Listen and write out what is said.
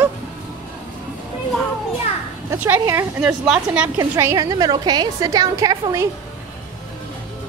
That's right here. And there's lots of napkins right here in the middle, okay? Sit down carefully.